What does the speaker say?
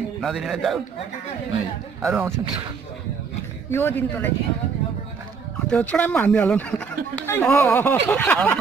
नदिने भए जाऊ, अरू आउँछन्। यो दिन तँलाई। त्यो चढाइमा हानिदिइहाल न।